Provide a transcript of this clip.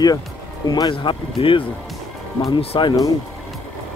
Com mais rapidez, mas não sai não.